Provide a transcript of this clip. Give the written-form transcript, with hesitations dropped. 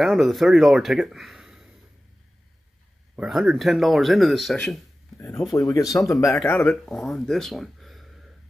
Down to the $30 ticket. We're $110 into this session, and hopefully we get something back out of it on this one.